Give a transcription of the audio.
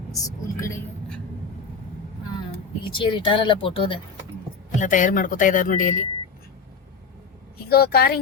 School ಕಡೆ. ಇಲ್ಲಿ chair ಇಟ್ಟಾರಲ್ಲ ಫೋಟೋದ, ಎಲ್ಲ ತಯಾರು ಮಾಡ್ಕೋತಾ ಇದಾರೆ ನೋಡಿ ಅಲ್ಲಿ. ಈಗ ಕಾರ್.